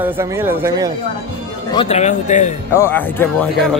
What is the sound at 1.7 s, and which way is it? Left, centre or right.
Speech, centre.